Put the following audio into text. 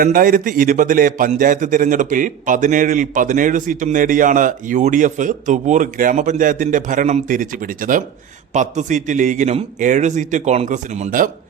2020-ലെ പഞ്ചായത്ത് തിരഞ്ഞെടുപ്പിൽ 17-ൽ 17 സീറ്റും നേടിയാണ് UDF Thuvvur ഗ്രാമപഞ്ചായത്തിന്റെ ഭരണം തിരിച്ചുപിടിച്ചത്. 10 സീറ്റ് ലീഗിനും 7 സീറ്റ് കോൺഗ്രസിനുമുണ്ട്.